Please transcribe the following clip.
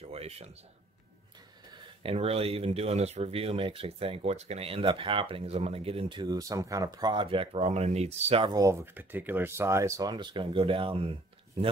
Situations. And really, even doing this review makes me think what's going to end up happening is I'm going to get into some kind of project where I'm going to need several of a particular size. So I'm just going to go down and